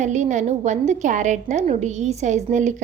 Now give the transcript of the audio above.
ಅಲ್ಲಿ ನಾನು ಒಂದು ಕ್ಯಾರೆಟ್ನ ನೋಡಿ ಈ ಸೈಜ್ನಲ್ಲಿ.